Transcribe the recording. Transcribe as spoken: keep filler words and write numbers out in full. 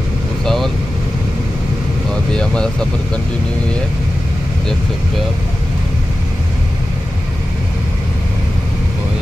भुसावल। तो अभी हमारा सफ़र कंटिन्यू ही है, देख सकते हैं आप। तो।